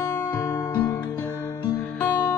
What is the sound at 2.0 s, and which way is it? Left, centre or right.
Music, left.